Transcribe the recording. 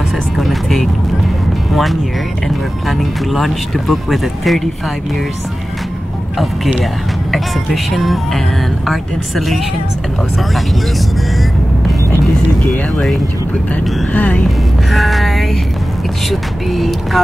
Process is gonna take 1 year, and we're planning to launch the book with the 35 years of Ghea exhibition and art installations and also fashion show. And this is Ghea wearing jemputan. Hi. Hi. It should be.